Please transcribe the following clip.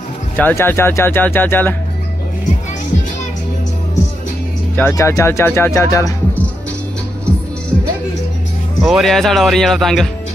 चल, चल, चल, चल, चल, चल, चल। चल, चल, चल, चल, चल, चल, चल। हो रेहा साढ़ा ऑरेंज आह्ला पतंग।